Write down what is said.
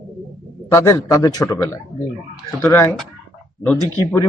তাদের তাদের ছোটবেলায়। সুতরাং নদী কি পরিমাণ।